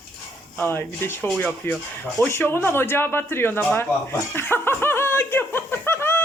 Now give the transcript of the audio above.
Ay bir de şov yapıyor. O şovundan ocağa batırıyorsun ama. Bak bak bak.